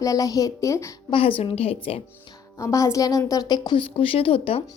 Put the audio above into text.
आपल्याला हे तीळ भाजून घ्यायचे. भाजल्यानंतर ते खुसखुशीत होतं.